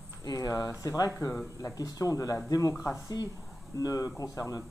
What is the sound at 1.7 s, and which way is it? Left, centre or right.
Speech, left.